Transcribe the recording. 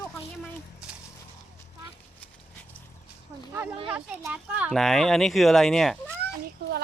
ของยังไง พอรองเท้าเสร็จแล้วก็ ไหน อันนี้คืออะไรเนี่ย อันนี้คืออะไร